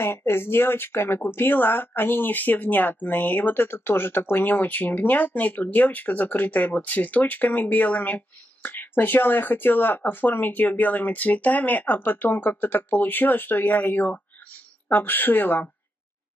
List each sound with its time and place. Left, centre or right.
0.0 s speech: left